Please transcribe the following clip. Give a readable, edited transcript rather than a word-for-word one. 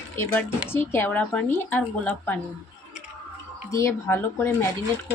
এবার দিচ্ছি কেওড়া পানি আর গোলাপ পানি দিয়ে ভালো করে ম্যারিনেট।